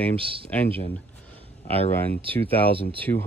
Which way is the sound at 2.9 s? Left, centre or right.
Centre.